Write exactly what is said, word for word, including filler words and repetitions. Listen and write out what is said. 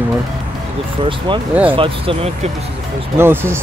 The first one? Yeah. It's five to seven cube. This is the first one. No, this is.